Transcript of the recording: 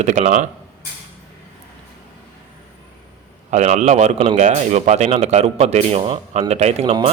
எடுத்துக்கலாம். அது நல்லா வறுக்கணுங்க. இப்போ பார்த்தீங்கன்னா அந்த கருப்பாக தெரியும். அந்த டயத்துக்கு நம்ம